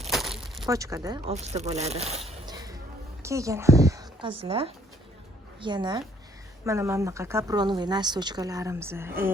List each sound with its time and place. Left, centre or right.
0.1 s crushing: centre
0.7 s speech: centre